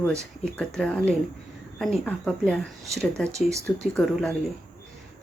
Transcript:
एकत्र आले आणि आपापल्या श्रद्धाची स्तुती करू लागले.